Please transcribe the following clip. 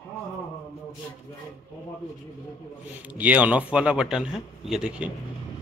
ये on off वाला button है, ये देखिए।